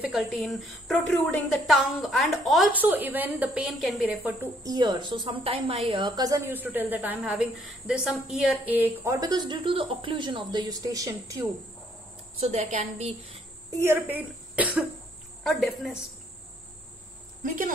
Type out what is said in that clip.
Difficulty in protruding the tongue, and also even the pain can be referred to ear. So sometime my cousin used to tell that I'm having there's some ear ache, or because due to the occlusion of the eustachian tube, so there can be ear pain or deafness. We can